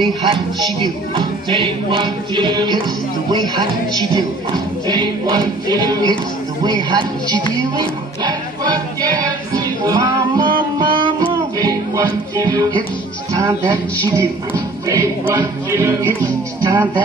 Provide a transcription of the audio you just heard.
Hot you do. Take what you do. It's the way hot you do. Take what you do. It's the way hot you do it. That's what gets me. Mama, mama. Take what you do. It's the time that you do. Take what you do. It's the time that.